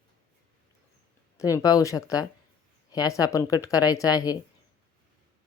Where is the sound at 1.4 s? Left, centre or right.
Centre.